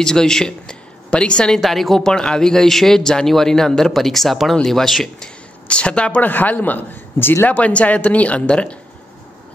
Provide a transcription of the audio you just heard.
જ ગઈ છે. પરીક્ષાની તારીખો પણ આવી ગઈ છે. જાન્યુઆરીના અંદર પરીક્ષા પણ લેવાશે. છતાં પણ હાલમાં જિલ્લા પંચાયતની અંદર